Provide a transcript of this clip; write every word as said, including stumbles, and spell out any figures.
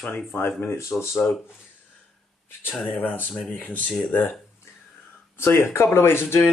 twenty-five minutes or so. Just turn it around so maybe you can see it there. So yeah, a couple of ways of doing